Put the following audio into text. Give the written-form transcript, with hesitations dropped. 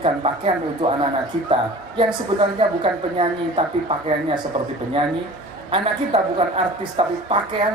Pakaian untuk anak-anak kita yang sebenarnya bukan penyanyi tapi pakaiannya seperti penyanyi. Anak kita bukan artis tapi pakaian.